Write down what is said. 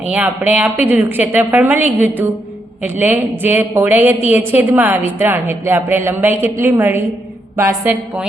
અહીંયા આપણે આપી દીધું, ક્ષેત્રફળ મળી ગયું હતું, એટલે જે પહોળાઈ હતી એ છેદમાં આવી 3, એટલે આપણે લંબાઈ કેટલી મળી? 62.